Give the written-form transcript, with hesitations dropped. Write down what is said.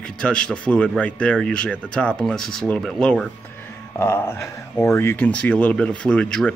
You can touch the fluid right there, usually at the top, unless it's a little bit lower. Or you can see a little bit of fluid drip.